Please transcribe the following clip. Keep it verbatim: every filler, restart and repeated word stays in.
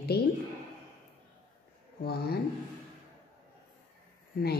One nine.